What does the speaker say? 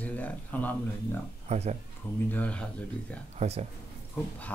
স্বনামধন্য। হয় ছাৰ। ভূমিধৰ হাজৰিকা। হয় ছাৰ। খুব ভাল।